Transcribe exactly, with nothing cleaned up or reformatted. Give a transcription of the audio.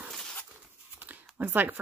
Looks like